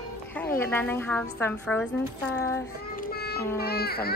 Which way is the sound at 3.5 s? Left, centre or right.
Left.